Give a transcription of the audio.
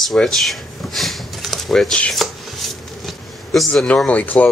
Switch, which this is a normally closed.